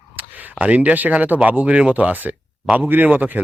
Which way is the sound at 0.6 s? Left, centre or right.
Right.